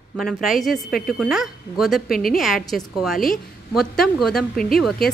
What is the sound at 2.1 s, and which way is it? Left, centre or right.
Speech, left.